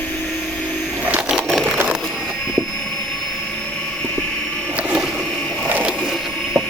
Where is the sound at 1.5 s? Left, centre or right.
Centre.